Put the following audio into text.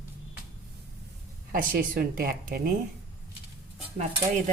ಹಸಿ ಶುಂಠಿ ಹಾಕೇನಿ. ಮತ್ತು ಇದು.